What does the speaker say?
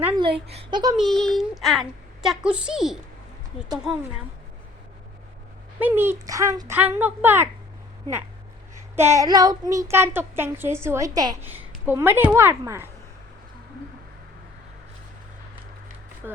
นั้นเลย แล้วก็มีอ่านจากุซซี่อยู่ตรงห้องน้ำ ไม่มีทางนอกบ้าน น่ะ แต่เรามีการตกแต่งสวยๆ แต่ผมไม่ได้วาดมา